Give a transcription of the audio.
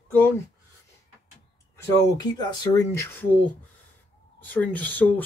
Gone. So I will keep that syringe of sauce.